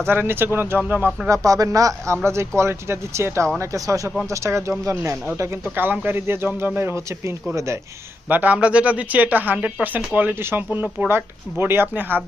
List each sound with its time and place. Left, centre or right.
0.0 s speech: right
1.3 s speech: right
2.2 s speech: right
3.6 s speech: right
4.3 s speech: right
5.6 s speech: right
8.3 s speech: right